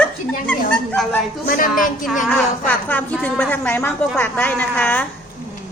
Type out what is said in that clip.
กินอย่างเดียว อร่อยทุก มาดามแดงกินอย่างเดียว ฝากความคิดถึงไปทางไหนมั่งก็ฝากได้นะคะ